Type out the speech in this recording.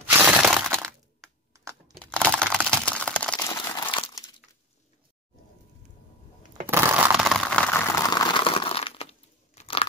(no speech)